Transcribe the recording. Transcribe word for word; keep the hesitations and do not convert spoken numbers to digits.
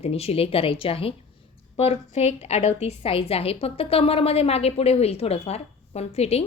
शिलाई करायची आहे. परफेक्ट अडतीस साईज आहे, फक्त कमरमध्ये मागे पुढे होईल थोडंफार, पण फिटिंग.